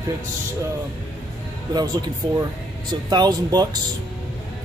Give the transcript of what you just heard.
Pits that I was looking for. It's $1,000.